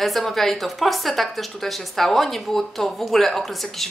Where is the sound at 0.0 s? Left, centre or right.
Centre.